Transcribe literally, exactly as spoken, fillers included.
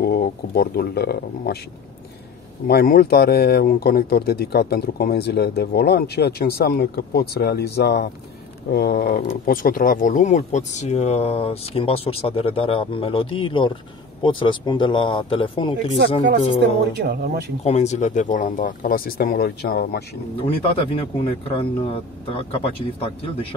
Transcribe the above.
Cu bordul mașinii. Mai mult, are un conector dedicat pentru comenzile de volan, ceea ce înseamnă că poți realiza, poți controla volumul, poți schimba sursa de redare a melodiilor, poți răspunde la telefon utilizând exact ca la sistemul original al mașinii. Comenzile de volan, da, ca la sistemul original al mașinii. Unitatea vine cu un ecran capacitiv tactil de.